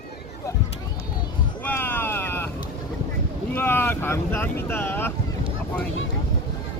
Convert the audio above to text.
우와, 우와, 감사합니다. 아빠.